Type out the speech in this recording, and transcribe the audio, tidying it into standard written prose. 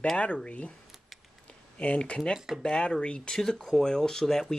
Battery and connect the battery to the coil so that we